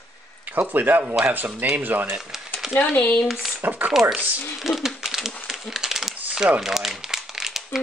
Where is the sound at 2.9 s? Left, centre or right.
Left.